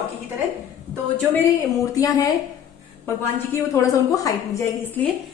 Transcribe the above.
की तरह, तो जो मेरी मूर्तियां हैं भगवान जी की वो थोड़ा सा उनको हाइट मिल जाएगी, इसलिए।